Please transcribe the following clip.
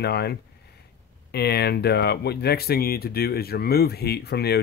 And the next thing you need to do is remove heat from the